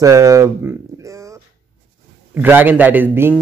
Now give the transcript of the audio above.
dragon that is being